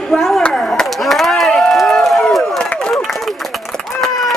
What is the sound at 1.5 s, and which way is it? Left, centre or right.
Run, centre.